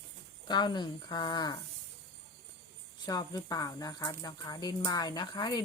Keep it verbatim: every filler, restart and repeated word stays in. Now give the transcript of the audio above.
เก้าหนึ่งค่ะ ชอบหรือเปล่านะคะพี่น้องคะเด่นบ่ายนะคะเด่น